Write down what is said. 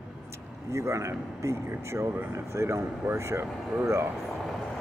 You're going to beat your children if they don't worship Rudolph.